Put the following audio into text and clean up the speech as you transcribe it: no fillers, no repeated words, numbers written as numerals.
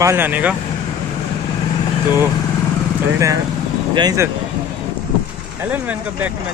नेपाल जाने का, तो चलते हैं। जय sir. Hello and welcome back to my.